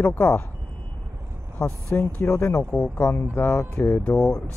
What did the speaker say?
キロか。8000キロでの交換だけど、